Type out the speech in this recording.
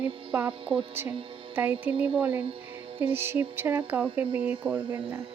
পাপ করছেন। তাই তিনি বলেন, তিনি শিব ছাড়া কাউকে বিয়ে করবেন না।